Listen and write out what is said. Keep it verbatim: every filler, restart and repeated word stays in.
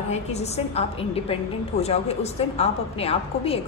है कि जिस दिन आप इंडिपेंडेंट हो जाओगे उस दिन आप अपने आप को भी।